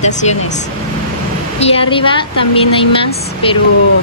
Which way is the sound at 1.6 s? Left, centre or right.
Centre.